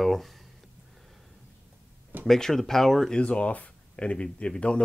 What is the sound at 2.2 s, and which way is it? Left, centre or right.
Speech, centre.